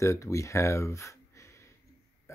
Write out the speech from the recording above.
that we have.